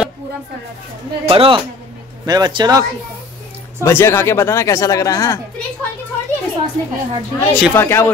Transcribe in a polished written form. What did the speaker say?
परो मेरे बच्चे लोग भजिया खा के बताना कैसा लग रहा है। हाँ शिफा क्या बोल।